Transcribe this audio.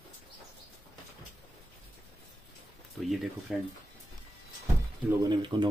तो ये देखो फ्रेंड, इन लोगों ने मेरे को।